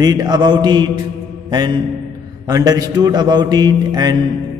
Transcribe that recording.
Read about it and understood about it and.